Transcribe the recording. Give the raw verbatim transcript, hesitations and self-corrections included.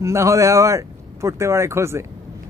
না হলে আবার পড়তে পারে খসে।